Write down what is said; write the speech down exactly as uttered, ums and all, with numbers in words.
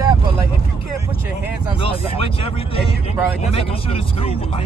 That, but like, if you can't put your hands on, We'll switch everything. You, bro, we'll make him shoot a two.